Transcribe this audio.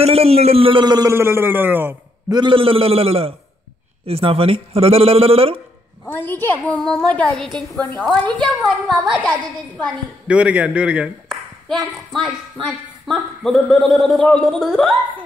It's not funny. Only that when Mama does it is funny. Only that when Mama does it is funny. Do it again, do it again. Then, my.